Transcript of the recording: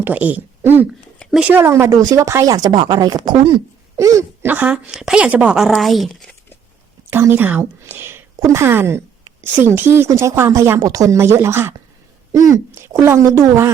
ตัวเอง ไม่เชื่อลองมาดูซิว่าไพ่อยากจะบอกอะไรกับคุณ นะคะไพ่อยากจะบอกอะไร เก้าไม้เท้า คุณผ่านสิ่งที่คุณใช้ความพยายามอดทนมาเยอะแล้วค่ะ คุณลองนึกดูว่า